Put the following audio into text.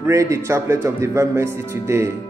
Pray the Chaplet of Divine Mercy today.